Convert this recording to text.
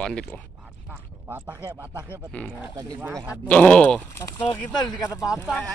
Andit tuh. Patah kayak, patah kayak, patah. Tadi boleh habis. Tuh. Kesel kita dikata patah.